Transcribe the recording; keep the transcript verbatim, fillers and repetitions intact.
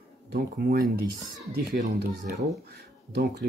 Donc moins dix différent de zéro. Donc le